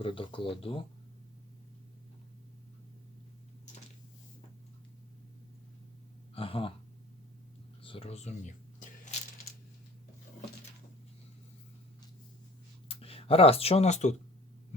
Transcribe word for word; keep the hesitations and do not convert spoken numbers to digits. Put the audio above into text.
Докладу. Ага. Зрозумів. Гаразд, що у нас тут?